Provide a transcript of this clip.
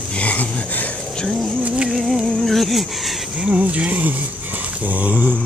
Dream, dream, dream, dream.